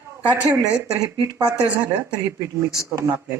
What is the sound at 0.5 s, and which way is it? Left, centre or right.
Speech, right.